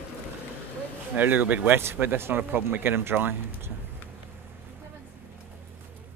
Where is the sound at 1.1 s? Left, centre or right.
Right.